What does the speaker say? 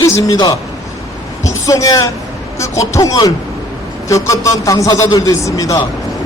계십니다. 북송의 그 고통을 겪었던 당사자들도 있습니다.